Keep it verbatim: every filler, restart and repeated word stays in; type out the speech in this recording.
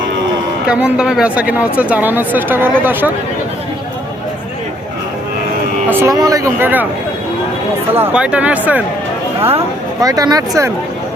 কেমন দামে বেচা কিনা হচ্ছে জানানোর চেষ্টা করবো দর্শক। আসসালামু আলাইকুম কাকা, কয়টা নেটছেন? হ্যাঁ, কয়টা নেটছেন?